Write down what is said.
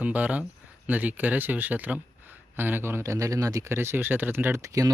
പാറ നദിക്കര ശിവക്ഷേത്രം അങ്ങനെയൊക്കെ പറഞ്ഞിട്ട് എന്തായാലും നദിക്കര ശിവക്ഷേത്രത്തിന്റെ അടുത്തേക്ക് ഒന്ന്.